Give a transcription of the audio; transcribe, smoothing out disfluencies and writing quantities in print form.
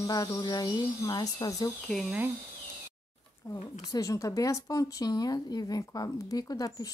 Barulho aí, mas fazer o quê, né? Você junta bem as pontinhas e vem com o bico da